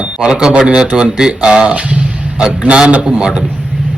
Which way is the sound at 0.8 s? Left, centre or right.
Right.